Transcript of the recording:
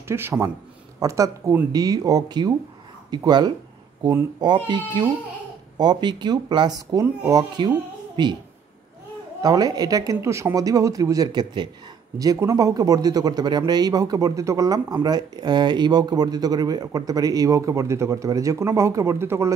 সমান, অর্থাৎ কোণ DOQ equal কোণ OPQ plus কোণ OQP। তাহলে এটা কিন্তু সমদ্বিবাহু ত্রিভুজের ক্ষেত্রে যে কোনো বাহুকে বর্ধিত করতে পারি। আমরা এই বাহুকে বর্ধিত করলাম, আমরা এই বাহুকে বর্ধিত করতে পারি, এই বাহুকে বর্ধিত করতে পারি। যে কোনো বাহুকে বর্ধিত করলে।